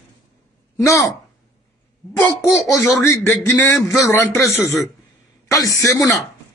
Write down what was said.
Non. Beaucoup aujourd'hui des Guinéens veulent rentrer chez eux. Kali se mu na.